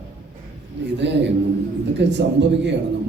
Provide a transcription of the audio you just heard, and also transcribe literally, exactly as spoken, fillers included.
ഇതേ ഇതൊക്കെ സംഭവിക്കുകയാണ്. നമ്മൾ.